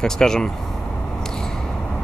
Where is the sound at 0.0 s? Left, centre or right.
Centre.